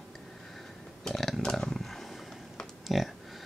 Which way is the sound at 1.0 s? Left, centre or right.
Centre.